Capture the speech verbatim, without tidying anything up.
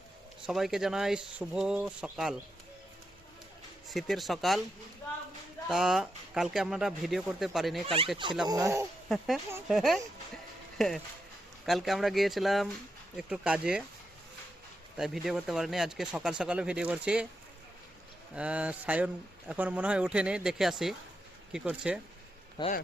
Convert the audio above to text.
সবাইকে জানাই শুভ সকাল, শীতের সকাল। তা কালকে আমরা ভিডিও করতে পারিনি, কালকে ছিলাম না। কালকে আমরা গিয়েছিলাম একটু কাজে, তাই ভিডিও করতে পারিনি। আজকে সকাল সকালে ভিডিও করছি। সায়ন এখন মনে হয় ওঠেনি, দেখে আসি কি করছে। হ্যাঁ।